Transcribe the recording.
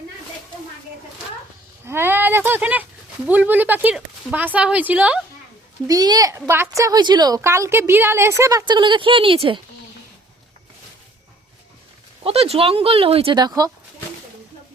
হ্যাঁ দেখো এখানে বুলবুলি পাখির বাসা হয়েছিল, দিয়ে বাচ্চা হয়েছিল। কালকে বিড়াল এসে বাচ্চাগুলোকে খেয়ে নিয়েছে। কত জঙ্গল হয়েছে দেখো।